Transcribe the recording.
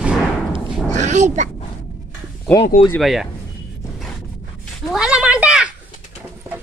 କ'ଣ କହୁଛି ଭାଇଆ? ଭଲ ମାଣ୍ଡା।